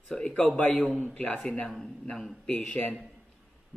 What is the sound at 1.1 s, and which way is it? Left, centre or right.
Speech, left.